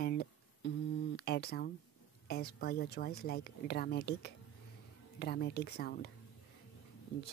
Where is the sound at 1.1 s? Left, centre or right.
Left.